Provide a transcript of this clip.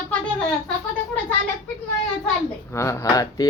चपात्या चपात्या कुठे चालल्यात? पीठ मळायला चाललंय. हा हा ते.